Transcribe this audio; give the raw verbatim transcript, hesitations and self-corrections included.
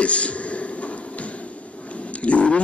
You.